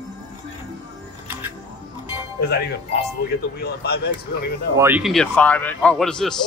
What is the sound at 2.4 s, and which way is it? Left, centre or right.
Speech, left.